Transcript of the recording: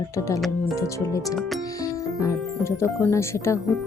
ডালের মধ্যে চলে যায়। আর যতক্ষণ না সেটা হচ্ছে।